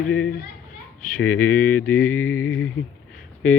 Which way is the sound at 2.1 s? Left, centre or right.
Left.